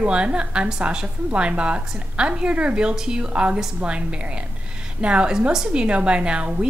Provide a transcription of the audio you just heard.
Everyone, I'm Sasha from Blind Box, and I'm here to reveal to you August Blind Variant. Now, as most of you know by now, we